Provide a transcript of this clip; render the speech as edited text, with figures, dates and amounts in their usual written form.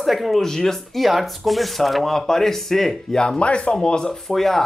Tecnologias e artes começaram a aparecer, e a mais famosa foi a